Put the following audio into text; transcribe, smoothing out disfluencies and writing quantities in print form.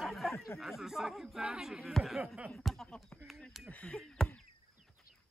That's the second time she did that.